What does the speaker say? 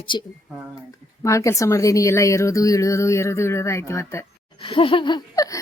ಭಾಳ ಕೆಲಸ ಮಾಡ್ದೀನಿ ಎಲ್ಲ, ಏರೋದು ಇಳಿಯೋದು ಏರೋದು ಇಳಿಯೋದು ಆಯ್ತು ಇವತ್ತು.